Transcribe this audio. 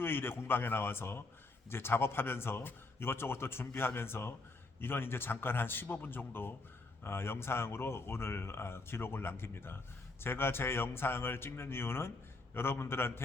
수요일에 공방에 나와서 이제 작업하면서 이것저것 또 준비하면서 이런 이제 잠깐 한 15분 정도 영상으로 오늘 기록을 남깁니다. 제가 제 영상을 찍는 이유는 여러분들한테.